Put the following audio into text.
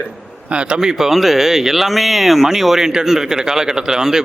தம்பி, இப்போ வந்து எல்லாமே மணி ஓரியன்ட்னு இருக்கிற காலகட்டத்தில் வந்து.